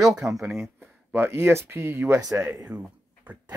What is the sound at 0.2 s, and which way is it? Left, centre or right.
Speech, right.